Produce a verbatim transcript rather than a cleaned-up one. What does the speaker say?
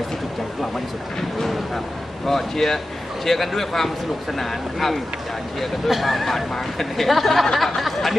ที่ถูกใจพวกเรามากที่สุด ครับก็เชียร์เชียร์กันด้วยความสนุกสนานครับอย่าเชียร์กันด้วยความบาดหมางกันเองครับอันนี้